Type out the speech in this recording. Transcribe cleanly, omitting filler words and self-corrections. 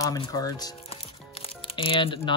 Common cards. And